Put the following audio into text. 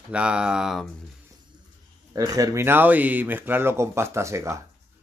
El germinado y mezclarlo con pasta seca.